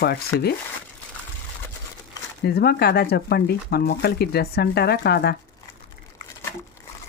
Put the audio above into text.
Pots ఇవి. నిజమా కాదా చెప్పండి? మన మొక్కలకి డ్రెస్ అంటారా కాదా?